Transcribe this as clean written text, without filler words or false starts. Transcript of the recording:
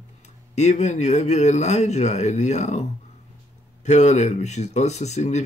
Even you have here Elijah, Eliyahu, parallel, which is also significant.